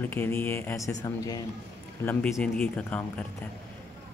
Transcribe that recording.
के लिए ऐसे समझें लंबी ज़िंदगी का काम करता है।